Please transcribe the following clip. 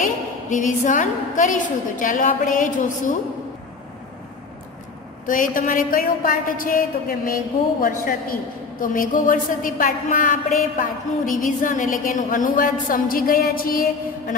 Revision કરીશું. તો ચાલો આપણે એ જોશું. તો એ તમારે કયો પાઠ છે? તો કે મેઘો વર્ષતી. તો મેઘો વર્ષતી પાઠમાં આપણે પાઠનું રિવિઝન એટલે કે એનો અનુવાદ સમજી ગયા છીએ અને